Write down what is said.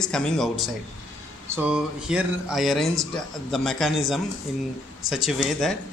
Coming outside. So here I arranged the mechanism in such a way that.